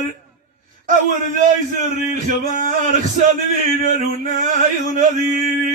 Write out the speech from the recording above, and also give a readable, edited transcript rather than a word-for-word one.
Awer da izerri lexbar, xṣan lilal unna iḍen ad yili.